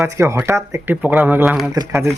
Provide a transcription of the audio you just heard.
আজকে হঠাৎ একটি প্রোগ্রাম হয়ে গেল আমাদের কাজের।